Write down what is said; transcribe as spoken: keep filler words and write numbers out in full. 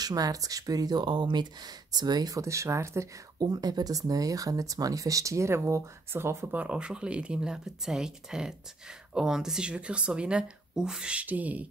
Schmerz spüre ich hier auch mit zwei von den Schwertern, um eben das Neue können zu manifestieren, das sich offenbar auch schon ein bisschen in deinem Leben gezeigt hat. Und es ist wirklich so wie ein Aufstieg.